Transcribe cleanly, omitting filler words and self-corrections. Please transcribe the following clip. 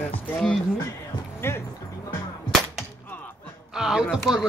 Excuse me. Ah, what the fuck?